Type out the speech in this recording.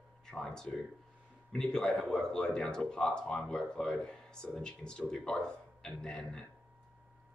Trying to manipulate her workload down to a part-time workload so then she can still do both, and then